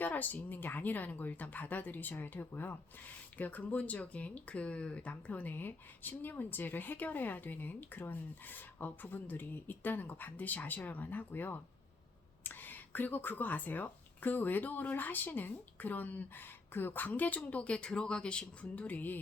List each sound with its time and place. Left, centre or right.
0.0 s speech: left